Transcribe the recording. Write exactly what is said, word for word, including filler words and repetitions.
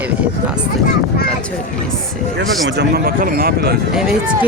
Evet, pastacılık atölyesi. Gel bakalım camdan bakalım ne yapıyorlar acaba? Evet.